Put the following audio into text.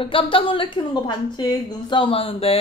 깜짝 놀래키는 거 반칙. 눈싸움 하는데.